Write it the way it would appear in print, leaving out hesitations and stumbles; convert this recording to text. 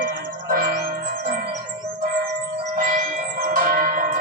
(no speech)